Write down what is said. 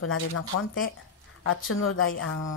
Po natin ng konti. At sunod ay ang